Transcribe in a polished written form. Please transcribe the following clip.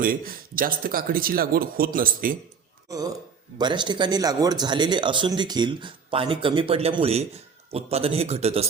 जास्त काकडीची लागवड होत नसते. व बऱ्याच ठिकाणी लागवड झालेले असून देखील पाणी कमी पडल्यामुळे उत्पादन हे घटत असते.